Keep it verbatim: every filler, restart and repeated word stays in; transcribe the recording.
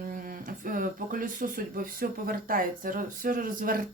По колесу судьбы все повертається, все розвертається.